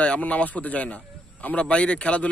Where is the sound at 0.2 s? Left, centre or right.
Left.